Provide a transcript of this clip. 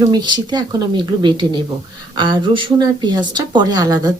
মিক্সিতে এখন আমি এগুলো বেটে নেব। আর রসুন আর পেঁয়াজটা পরে আলাদা।